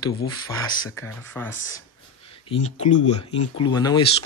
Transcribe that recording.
Eu vou, faça, cara, faça. Inclua, inclua, não exclua.